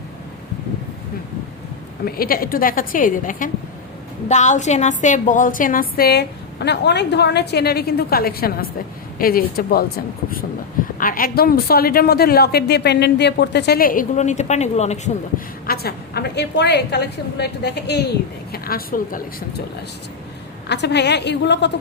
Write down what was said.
আমি এটা একটু দেখাচ্ছি। এই যে দেখেন, ডাল চেন আছে, বল চেন আছে, মানে অনেক ধরনের চেনেরই কিন্তু কালেকশন আছে। এই যে এটা বল চেন, খুব সুন্দর। আর একদম সলিডের মধ্যে লকেট দিয়ে, পেন্ডেন্ট দিয়ে পড়তে চাইলে এগুলো নিতে পারেন, এগুলো অনেক সুন্দর। আচ্ছা, আমরা এরপরে কালেকশনগুলো একটু দেখে। এই দেখেন, আসল কালেকশন চলে আসছে। আচ্ছা ভাইয়া, এগুলো কত?